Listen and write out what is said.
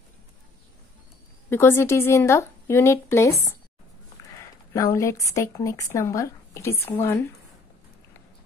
because it is in the unit place. Now let's take next number. It is 1.